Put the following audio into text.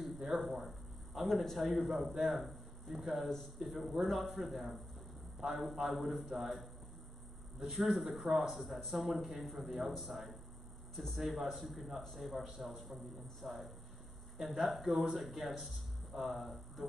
Their horn. I'm going to tell you about them because if it were not for them, I would have died. The truth of the cross is that someone came from the outside to save us who could not save ourselves from the inside. And that goes against the